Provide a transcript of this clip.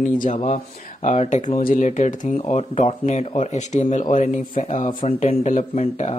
Java technology related thing or .NET or HTML or any front end development.